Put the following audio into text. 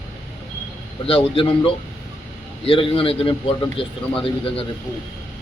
ప్రజా ఉద్యమంలో ఏ రకంగానైతే మేము పోరాటం చేస్తున్నామో అదేవిధంగా రేపు.